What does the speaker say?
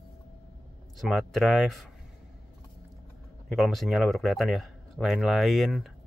Smart Drive. Ini kalau mesin nyala baru kelihatan ya. Lain-lain.